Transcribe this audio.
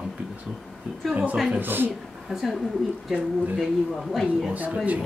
Armpit also. Hands off, hands off. 好像有一就有就有啊，我伊 All scratching.